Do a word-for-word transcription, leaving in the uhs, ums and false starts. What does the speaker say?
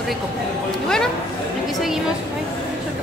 Rico. Y bueno, aquí seguimos. Ay,